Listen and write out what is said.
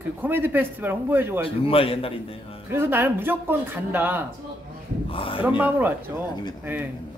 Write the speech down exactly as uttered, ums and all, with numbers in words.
그 코미디 페스티벌 홍보해줘가지고 정말 옛날인데. 아유. 그래서 나는 무조건 간다. 그런 아, 아니요. 마음으로 왔죠. 아닙니다. 네.